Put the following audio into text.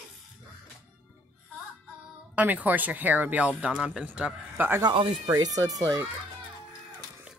I mean, of course, your hair would be all done up and stuff. But I got all these bracelets, like,